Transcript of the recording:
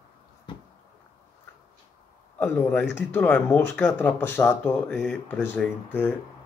Allora, il titolo è Mosca tra passato e presente.